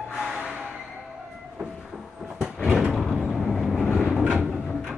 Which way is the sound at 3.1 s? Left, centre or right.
Centre.